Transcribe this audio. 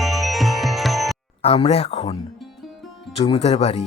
আমরা এখন জমিদার বাড়ি।